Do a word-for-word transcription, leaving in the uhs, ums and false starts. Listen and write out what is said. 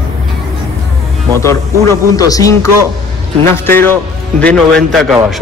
Motor uno punto cinco naftero de noventa caballos.